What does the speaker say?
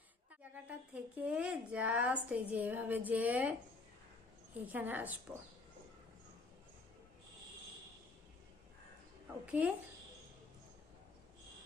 জায়গাটা থেকে জাস্ট এই যে এভাবে যে এখানে আসবো। ওকে।